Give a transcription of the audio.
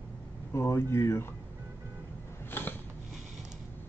Oh, yeah.